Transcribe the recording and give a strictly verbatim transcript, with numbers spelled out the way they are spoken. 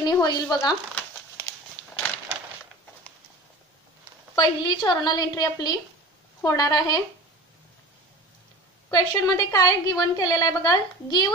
होईल बघा. पहिली जर्नल एंट्री आपली होणार आहे. क्वेश्चन मध्ये काय गिवन केलेलं आहे बघा, गिव्ह.